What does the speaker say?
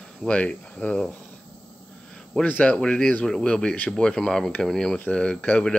Wait, oh. What is that? What it is, what it will be. It's your boy from Auburn coming in with a COVID